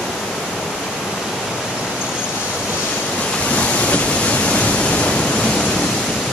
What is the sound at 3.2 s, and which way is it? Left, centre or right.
Waves, left.